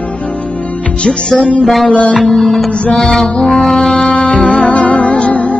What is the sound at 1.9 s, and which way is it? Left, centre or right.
Music, left.